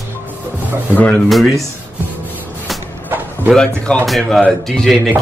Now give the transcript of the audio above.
We're going to the movies. We like to call him DJ Nicky.